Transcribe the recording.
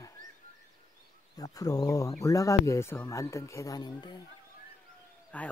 옆으로 올라가기 위해서 만든 계단인데,